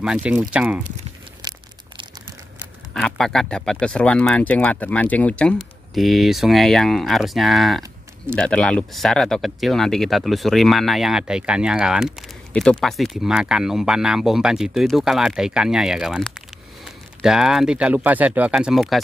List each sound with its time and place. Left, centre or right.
0.0 s speech: centre
1.4 s crumpling: centre
2.9 s speech: centre